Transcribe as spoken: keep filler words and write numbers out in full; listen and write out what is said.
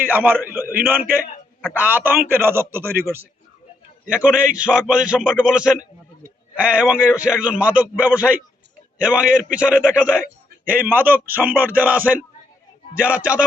আমার ইউনিয়নকে একটা আতঙ্কের রাজত্ব তৈরি করছে। এখন এই সোহাগ মাঝি সম্পর্কে বলেছেন, হ্যাঁ, এবং সে একজন মাদক ব্যবসায়ী, এবং এর পিছনে দেখা যায় এই মাদক সম্রাট যারা আছেন, যারা চাঁদা।